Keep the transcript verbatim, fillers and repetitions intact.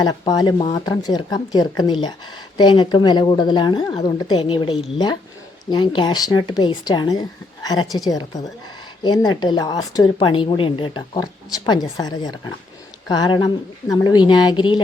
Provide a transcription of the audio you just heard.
തലപ്പാൽ മാത്രം ചേർക്കാം, ചേർക്കുന്നില്ല. തേങ്ങയ്ക്കും വില കൂടുതലാണ്, അതുകൊണ്ട് തേങ്ങ ഇവിടെ ഇല്ല. ഞാൻ കാഷ്നട്ട് പേസ്റ്റാണ് അരച്ച് ചേർത്തത്. എന്നിട്ട് ലാസ്റ്റ് ഒരു പണിയും കൂടി ഉണ്ട് കേട്ടോ, കുറച്ച് പഞ്ചസാര ചേർക്കണം. കാരണം നമ്മൾ വിനാഗിരിയിൽ.